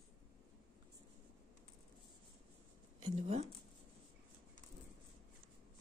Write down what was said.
E 2.